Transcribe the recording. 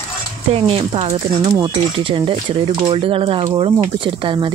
തേങ്ങയും പാകത്തിനൊന്ന് മൂത്ത് കിട്ടിയിട്ടുണ്ട്. ചെറിയൊരു ഗോൾഡ് കളർ ആകുവോളം മൂപ്പിച്ചെടുത്താൽ മതി.